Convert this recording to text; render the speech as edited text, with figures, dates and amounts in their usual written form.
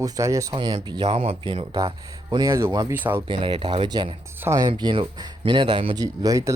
Poster ရဲ့ဆောင်းရံရောင်းမှပြင်းလို့ဒါဟိုနေ့ကဆို One Piece စာအုပ်တင်လိုက်တယ်ဒါပဲကြံတယ်ဆောင်းရံပြင်းလို့မြင်းတဲ့တိုင်မကြည့်လွယ်။